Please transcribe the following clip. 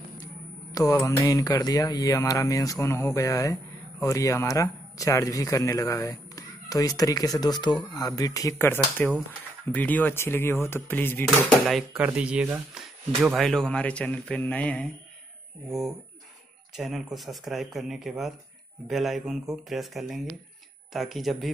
तो अब हमने इन कर दिया, ये हमारा मेंस ऑन हो गया है और ये हमारा चार्ज भी करने लगा है। तो इस तरीके से दोस्तों आप भी ठीक कर सकते हो। वीडियो अच्छी लगी हो तो प्लीज़ वीडियो को लाइक कर दीजिएगा। जो भाई लोग हमारे चैनल पे नए हैं वो चैनल को सब्सक्राइब करने के बाद बेल आइकन को प्रेस कर लेंगे, ताकि जब भी।